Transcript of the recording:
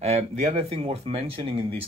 The other thing worth mentioning in this